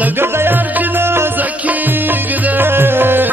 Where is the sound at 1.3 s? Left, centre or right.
Right.